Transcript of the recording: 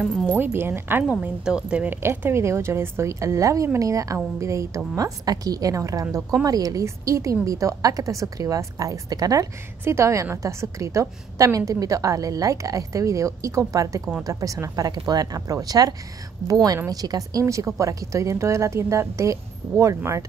Muy bien, al momento de ver este video yo les doy la bienvenida a un videito más aquí en Ahorrando con Marielis y te invito a que te suscribas a este canal si todavía no estás suscrito. También te invito a darle like a este video y comparte con otras personas para que puedan aprovechar. Bueno, mis chicas y mis chicos, por aquí estoy dentro de la tienda de Walmart.